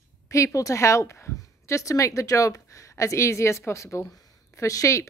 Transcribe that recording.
People to help, just to make the job as easy as possible for sheep.